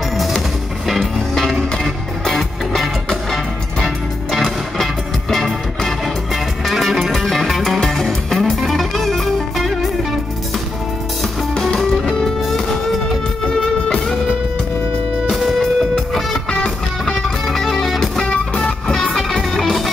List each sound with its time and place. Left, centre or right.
0.8 s music: centre
11.5 s music: centre
13.8 s music: centre
15.2 s music: centre
16.4 s music: centre
17.0 s music: centre
18.6 s music: centre
19.0 s music: centre